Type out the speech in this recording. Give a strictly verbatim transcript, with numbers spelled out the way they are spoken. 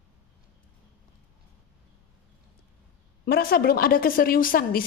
Merasa belum ada keseriusan di